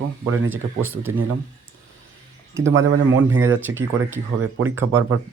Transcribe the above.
বলে নিজেকে প্রস্তুতি নিলাম। কিন্তু মাঝে মাঝে মন ভেঙে যাচ্ছে, কী করে কী হবে, পরীক্ষা বারবার।